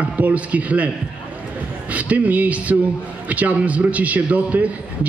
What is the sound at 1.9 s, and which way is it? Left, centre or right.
A man's voice, right.